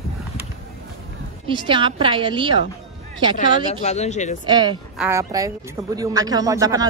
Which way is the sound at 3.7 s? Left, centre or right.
Left.